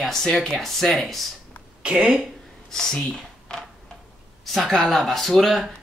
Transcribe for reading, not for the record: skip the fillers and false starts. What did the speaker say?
Hacer quehaceres. ¿Qué? Sí. Saca la basura.